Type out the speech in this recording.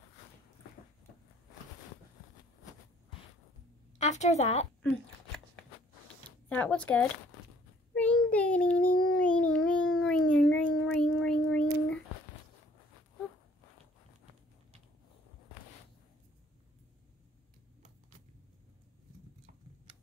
After that, that was good. Ring, ding, ding, ring, ring, ring, ring, ring, ring, ring, ring. Oh.